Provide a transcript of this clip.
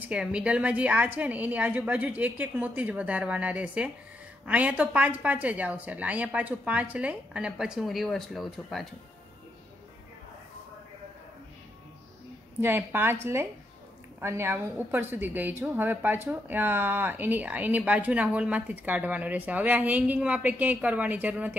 કે મિડલમાં જે આ છે ને એની આજુબાજુ જ એક એક મોતી જ વધારવાના રહેશે. અહીંયા તો 5 5 જ આવશે, એટલે અહીંયા પાછું 5 લઈ અને પછી હું રિવર્સ લઉં છું પાછું. જ્યાં 5 લઈ અને આ હું ઉપર સુધી ગઈ છું. હવે પાછું એની બાજુના હોલમાંથી જ કાઢવાનું રહેશે. હવે આ હેંગિંગમાં આપણે ક્યાંય કરવાની જરૂર નથી.